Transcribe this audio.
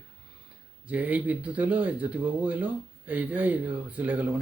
যে এই বিদ্যুৎ এলো, এই জ্যোতিবাবু এলো, এই চলে গেলো। মানে।